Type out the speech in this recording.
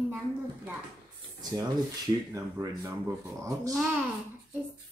Numberblocks. It's the only cute number in Numberblocks. Yeah. It's